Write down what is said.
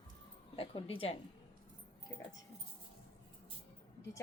দেখো ডিজাইন, ঠিক আছে। ডিজাইন।